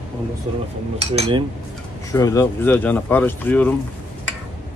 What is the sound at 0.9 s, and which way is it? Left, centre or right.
Cutlery, right.